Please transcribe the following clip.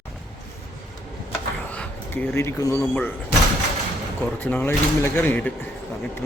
കയറിയിരിക്കുന്നു നമ്മൾ. കുറച്ച് നാളായി ജിമ്മിലൊക്കെ ഇറങ്ങിയിട്ട്, കാരണം ഇത്ര.